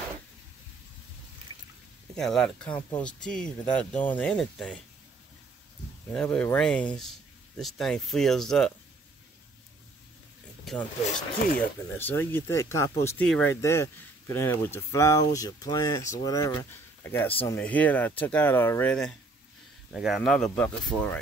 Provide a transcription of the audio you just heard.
We got a lot of compost tea without doing anything. Whenever it rains, this thing fills up. Compost tea up in there. So you get that compost tea right there. Put it in there with your flowers, your plants, or whatever. I got some in here that I took out already. I got another bucket full right.